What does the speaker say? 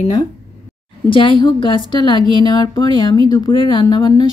না। যাই হোক, গাছটা লাগিয়ে নেওয়ার পরে আমি দুপুরে রান্নাবান্না।